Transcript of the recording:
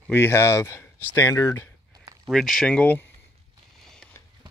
We have standard ridge shingle.